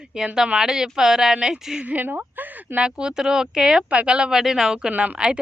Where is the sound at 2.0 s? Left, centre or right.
Right.